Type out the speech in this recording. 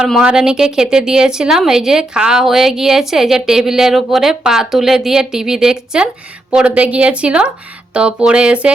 মহারানীকে খেতে দিয়েছিলাম, এই যে খাওয়া হয়ে গিয়েছে। এই যে টেবিলের উপরে পা তুলে দিয়ে টিভি দেখছেন, পড়তে গিয়েছিল, তো পড়ে এসে।